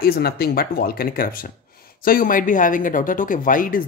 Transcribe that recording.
Is nothing but volcanic eruption. So you might be having a doubt that, okay, why it is